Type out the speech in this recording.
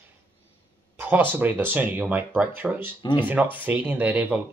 Possibly the sooner you'll make breakthroughs. If you're not feeding that